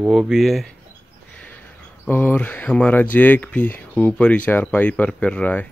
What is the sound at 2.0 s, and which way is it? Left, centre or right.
Speech, left.